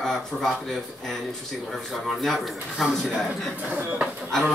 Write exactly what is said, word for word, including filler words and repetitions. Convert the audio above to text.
Uh, provocative and interesting whatever's going on in that room. I promise you that. I don't know.